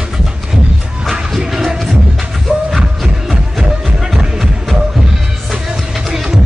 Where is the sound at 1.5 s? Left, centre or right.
Centre.